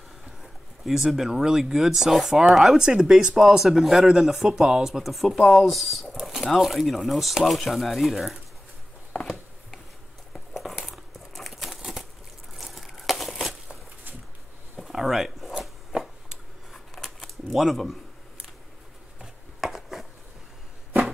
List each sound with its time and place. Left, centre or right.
0.4 s a sound: centre
1.1 s speech: centre
3.3 s speech: centre
10.3 s a sound: centre
10.9 s crumpling: centre
14.9 s zipper: centre
16.7 s scissors: centre
17.5 s speech: centre
19.2 s a sound: centre